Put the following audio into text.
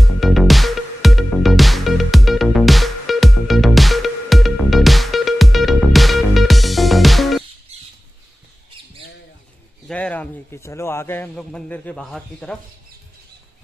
जय राम जी की। चलो आ गए हम लोग मंदिर के बाहर की तरफ।